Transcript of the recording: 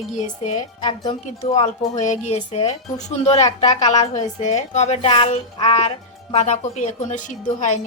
গিয়েছে, একদম কিন্তু অল্প হয়ে গিয়েছে। খুব সুন্দর একটা কালার হয়েছে। তবে ডাল আর বাঁধাকপি এখনো সিদ্ধ হয়নি।